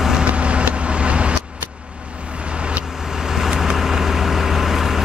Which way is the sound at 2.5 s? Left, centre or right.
Right.